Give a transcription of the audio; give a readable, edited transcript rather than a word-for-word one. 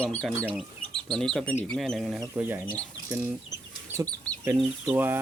วมกันอย่างตัวนี้ก็เป็นอีกแม่หนึ่งนะครับ ตัวใหญ่เนี่ยเป็น ชุดเป็นตัว